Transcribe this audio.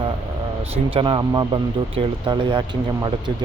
ಸಿಂಚನ ಅಮ್ಮ ಬಂದು ಕೇಳ್ತಾಳೆ, ಯಾಕೆ ಹಿಂಗೆ ಮಾಡುತ್ತಿದ್ಯಾ?